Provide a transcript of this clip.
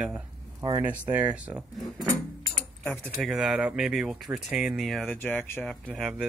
Harness there, so I have to figure that out. Maybe we'll retain the jackshaft and have